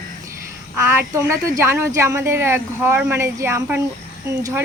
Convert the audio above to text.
আর তোমরা তো জানো যে আমাদের ঘর মানে যে আমফান ঝড়ে।